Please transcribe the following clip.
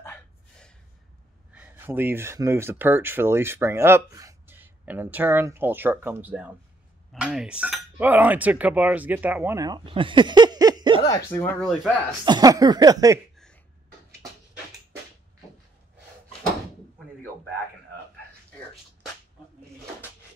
Move the perch for the leaf spring up, and in turn, whole truck comes down. Nice. Well, it only took a couple hours to get that one out. That actually went really fast. Really? We need to go back and up. Here. Let me.